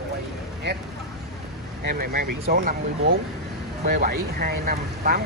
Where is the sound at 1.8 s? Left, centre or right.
Right.